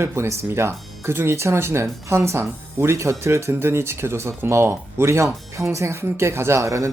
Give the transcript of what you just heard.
보냈습니다. 그중 이찬원 씨는 항상 우리 곁을 든든히 지켜줘서 고마워. 우리 형 평생 함께 가자라는.